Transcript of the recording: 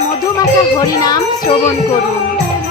মধুমাখা হরিনাম শ্রবণ করুন।